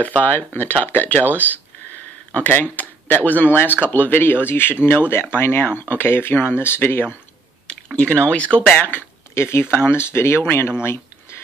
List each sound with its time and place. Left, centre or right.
0.0 s speech: left
2.5 s speech: left
7.6 s speech: left
9.3 s speech: left
10.8 s a sound: left